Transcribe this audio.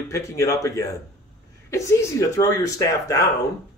Picking it up again. It's easy to throw your staff down.